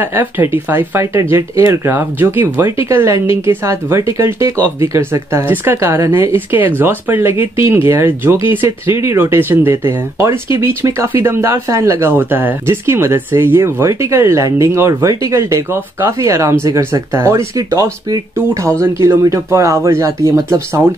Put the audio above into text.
F-35 fighter jet aircraft, जो कि vertical landing के साथ vertical take off भी कर सकता है, जिसका कारण है इसके एग्जॉस्ट पर लगे 3 गियर जो कि इसे 3D rotation देते हैं और इसके बीच में काफी दमदार फैन लगा होता है, जिसकी मदद से ये वर्टिकल लैंडिंग और vertical take off काफी आराम से कर सकता है। और इसकी top speed 2000 kilometre per hour जाती है, मतलब साउंड।